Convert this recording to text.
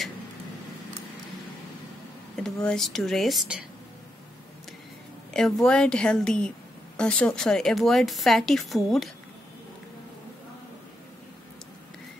Advice to rest. Avoid avoid fatty food.